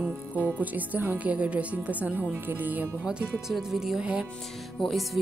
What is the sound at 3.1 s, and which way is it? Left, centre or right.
Speech, centre.